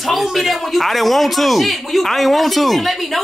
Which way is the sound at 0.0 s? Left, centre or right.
Centre.